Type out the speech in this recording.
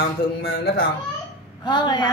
Thương nít không? Không.